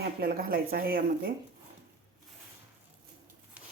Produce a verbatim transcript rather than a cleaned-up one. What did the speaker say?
आपल्याला घालायचं आहे यामध्ये.